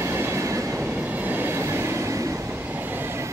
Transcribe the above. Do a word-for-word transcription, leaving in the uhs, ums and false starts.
(no speech)